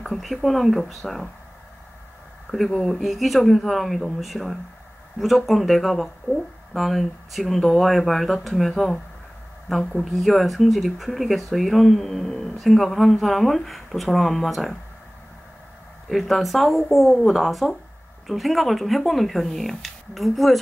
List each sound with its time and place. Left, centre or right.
0.0 s speech: centre
2.5 s speech: centre
6.3 s speech: left
6.7 s speech: centre
16.1 s speech: centre